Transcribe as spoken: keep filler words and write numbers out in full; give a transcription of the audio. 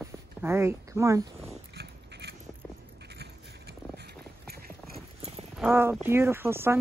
All right, come on. Oh, beautiful sun.